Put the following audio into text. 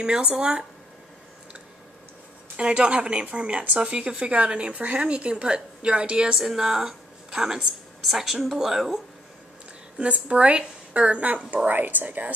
Meowlot. And I don't have a name for him yet, so if you can figure out a name for him, you can put your ideas in the comments section below. And this bright, or not bright, I guess.